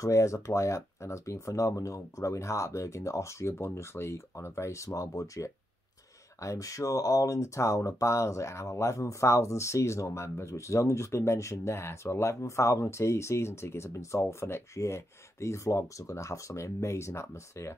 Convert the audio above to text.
Career as a player and has been phenomenal growing Hartberg in the Austria Bundesliga on a very small budget. I am sure all in the town of Barnsley and have 11,000 seasonal members, which has only just been mentioned there. So 11,000 season tickets have been sold for next year. These vlogs are going to have some amazing atmosphere.